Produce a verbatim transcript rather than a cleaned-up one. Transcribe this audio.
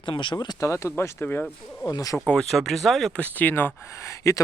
Тому що виросте, але тут, бачите, я воно шовковицю обрізаю постійно, і